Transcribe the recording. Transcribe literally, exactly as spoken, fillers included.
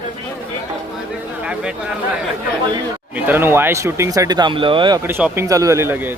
मित्रांनो, वाय शूटिंगसाठी थांबलोय, अकडे शॉपिंग चालू झाली लगेच.